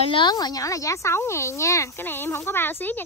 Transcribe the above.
Loại lớn loại nhỏ là giá 6.000 nha. Cái này em không có bao ship nha.